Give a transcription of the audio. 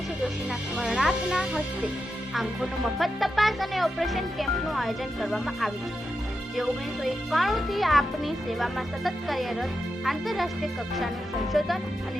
જોશીના સ્મરણાર્થના હસ્તે આંખોનું મફત તપાસ અને ઓપરેશન કેમ્પનું આયોજન કરવામાં આવ્યું છે, જે 1991થી આપની સેવામાં સતત કાર્યરત આંતરરાષ્ટ્રીય કક્ષાનું સંશોધન અને